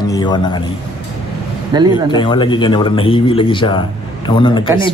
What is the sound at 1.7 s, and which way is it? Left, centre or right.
Speech, centre.